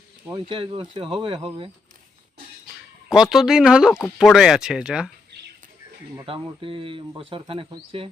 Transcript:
50 বছর হবে। কতদিন হলো পড়ে আছে এটা? মোটামুটি বছর খানেক হচ্ছে।